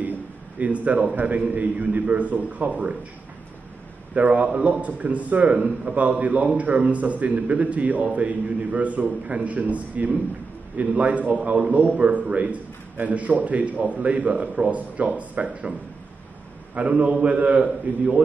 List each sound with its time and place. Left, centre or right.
0.6 s a man's voice: right
4.1 s a man's voice: right
16.7 s a man's voice: right